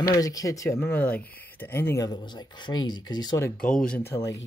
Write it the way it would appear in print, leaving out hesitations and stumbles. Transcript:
I remember as a kid too. I remember like the ending of it was like crazy because he sort of goes into like he